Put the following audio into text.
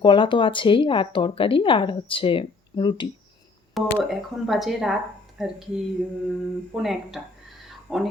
কলা তো আছেই, আর তরকারি আর হচ্ছে রুটি। তো এখন বাজে রাত আর কি 12:45। অনেক।